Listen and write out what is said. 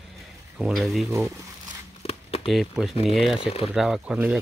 Como le digo, pues ni ella se acordaba cuando iba.